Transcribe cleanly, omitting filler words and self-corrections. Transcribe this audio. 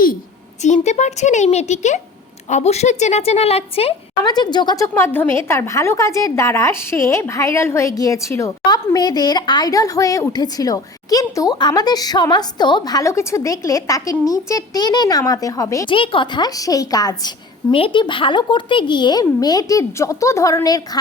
চিনতে পারছেন এই মেয়েটিকে? অবশ্যই চেনা চেনা লাগছে। সামাজিক যোগাযোগ মাধ্যমে তার ভালো কাজের দ্বারা সে ভাইরাল হয়ে গিয়েছিল, সব মেয়েদের আইডল হয়ে উঠেছিল। কিন্তু আমাদের সমাজ তো ভালো কিছু দেখলে তাকে নিচে টেনে নামাতে হবে, যে কথা সেই কাজ। মেয়েটি ভালো করতে গিয়ে মেয়েটির যত ধরনের।